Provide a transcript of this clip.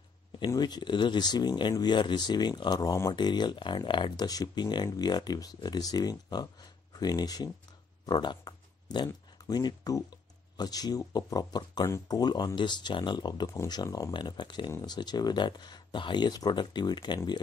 In which the receiving end we are receiving a raw material and at the shipping end we are receiving a finishing product. Then we need to achieve a proper control on this channel of the function of manufacturing in such a way that the highest productivity can be.